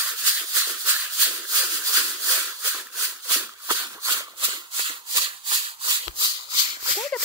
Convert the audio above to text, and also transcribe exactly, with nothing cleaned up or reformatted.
Kijk.